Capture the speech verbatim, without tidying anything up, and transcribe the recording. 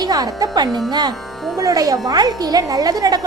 பரிகாரத்தை பண்ணுங்க. உங்களுடைய வாழ்க்கையில நல்லது நடக்கும்.